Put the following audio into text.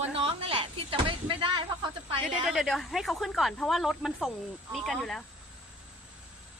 น้องนั่นแหละที่จะไม่ได้เพราะเขาจะไป เดี๋ยว แล้ว เดี๋ยวเดี๋ยวให้เขาขึ้นก่อนเพราะว่ารถมันส่งนี่กันอยู่แล้ว